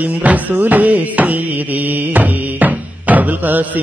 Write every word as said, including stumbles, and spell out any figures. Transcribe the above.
റസൂലേ സയ്യിദി, അബുൽ ഖാസിം.